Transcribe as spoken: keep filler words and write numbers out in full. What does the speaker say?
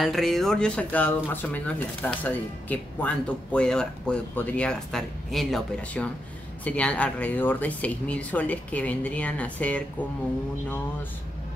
Alrededor yo he sacado más o menos la tasa de que cuánto puedo, puedo, podría gastar en la operación. Serían alrededor de seis mil soles, que vendrían a ser como unos